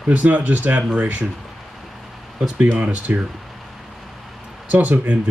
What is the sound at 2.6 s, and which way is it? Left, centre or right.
Speech, right.